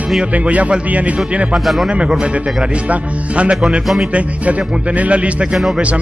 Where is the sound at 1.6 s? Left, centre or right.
Centre.